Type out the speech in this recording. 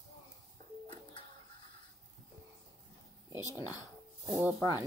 Just gonna pull up right.